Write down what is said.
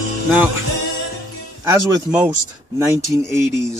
Now, as with most 1980s